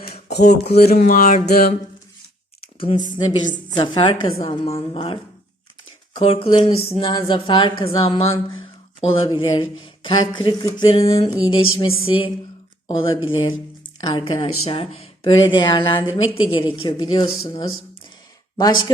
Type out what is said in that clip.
Korkuların vardı. Bunun üstüne bir zafer kazanman var. Korkuların üstünden zafer kazanman olabilir. Kalp kırıklıklarının iyileşmesi olabilir arkadaşlar. Böyle değerlendirmek de gerekiyor biliyorsunuz. Başka